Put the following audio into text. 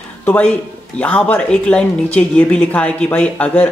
तो भाई यहाँ पर एक लाइन नीचे ये भी लिखा है कि भाई अगर